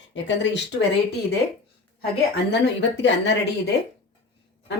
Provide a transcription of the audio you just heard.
ಯಾಕಂದರೆ ಇಷ್ಟು ವೆರೈಟಿ ಇದೆ. ಹಾಗೆ ಅನ್ನನೂ ಇವತ್ತಿಗೆ ಅನ್ನ ರೆಡಿ ಇದೆ.